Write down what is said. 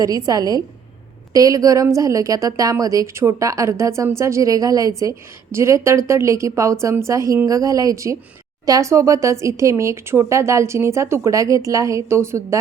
तरी चालेल. तेल गरम झालं की आता त्यामध्ये एक छोटा अर्धा चमचा जिरे घालायचे. जिरे तडतडले की पाव चमचा हिंग घालायची. त्यासोबतच इथे मी एक छोटा दालचिनीचा तुकडा घेतला आहे, तो सुद्धा.